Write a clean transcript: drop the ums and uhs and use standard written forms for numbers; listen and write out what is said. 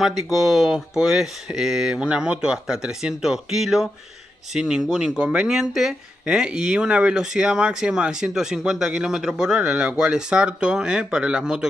Neumáticos, pues una moto hasta 300 kilos sin ningún inconveniente, y una velocidad máxima de 150 kilómetros por hora, la cual es harto para las motos.